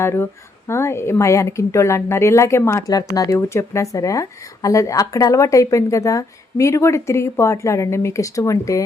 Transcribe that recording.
మా వెనకింటోళ్ళు అంటున్నారు, ఇలాగే మాట్లాడుతున్నారు ఎవరు చెప్పినా సరే. అలా అక్కడ అలవాటు అయిపోయింది కదా. మీరు కూడా తిరిగి పోట్లాడండి మీకు ఇష్టం ఉంటే.